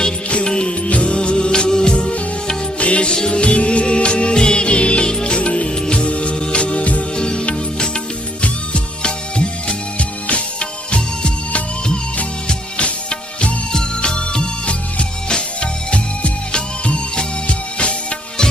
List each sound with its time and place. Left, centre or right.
0.4 s music: left
0.8 s music: left
2.7 s music: left
5.0 s music: left
5.6 s music: left
5.9 s music: left
9.0 s music: left
12.7 s music: left
13.7 s music: left